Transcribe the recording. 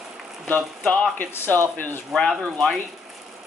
The dock itself is rather light.